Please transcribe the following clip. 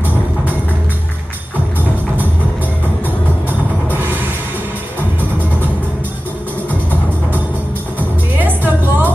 Mr.